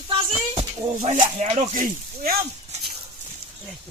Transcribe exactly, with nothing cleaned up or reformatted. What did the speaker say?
ઓ ભાઈ, હેડો કઈ. એમ.